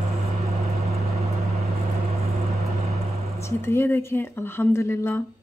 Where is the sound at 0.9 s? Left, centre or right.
Right.